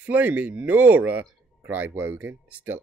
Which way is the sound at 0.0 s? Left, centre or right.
Right.